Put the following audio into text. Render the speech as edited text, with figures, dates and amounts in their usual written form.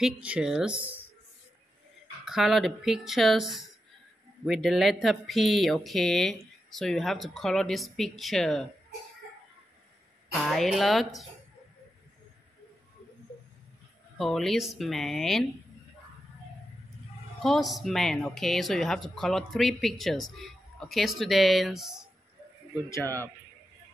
Pictures. Color the pictures with the letter P, okay? So you have to color this picture. Pilot, policeman, postman, okay? So you have to color three pictures. Okay, students, good job.